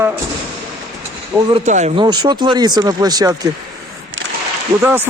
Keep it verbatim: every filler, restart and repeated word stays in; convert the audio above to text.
Овертайм. Ну, что творится на площадке? Куда?